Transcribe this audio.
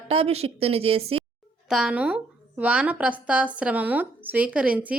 పట్టాభిషిక్తుని చేసి తాను వానప్రస్థాశ్రమము స్వీకరించి.